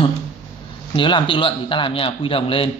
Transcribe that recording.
Nếu làm tự luận thì ta làm như nào? Quy đồng lên.